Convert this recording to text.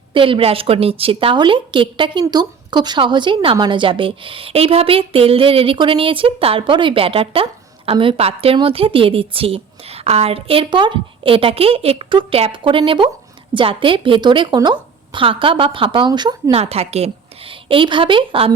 তেল ব্রাশ করে নিচ্ছি, তাহলে কেকটা কিন্তু খুব সহজেই নামানো যাবে। এইভাবে তেল দিয়ে রেডি করে নিয়েছি। তারপর ওই ব্যাটারটা আমি ওই পাত্রের মধ্যে দিয়ে দিচ্ছি। আর এরপর এটাকে একটু ট্যাপ করে নেব যাতে ভেতরে কোনো ফাঁকা বা ফাঁপা অংশ না থাকে। এইভাবে আমি।